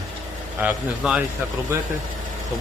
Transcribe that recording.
А як не знаєш, як робити, то